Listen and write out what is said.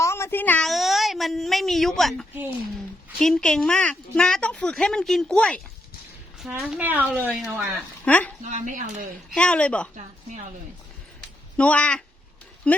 องมันสินาเอ้ย มันไม่มียุบอ่ะ เก่ง กินเก่งมาก นาต้องฝึกให้มันกินกล้วย ฮะไม่เอาเลยโนอา ฮะ โนอาไม่เอาเลย ไม่เอาเลยบ่ จ้ะไม่เอาเลย โนอาไม่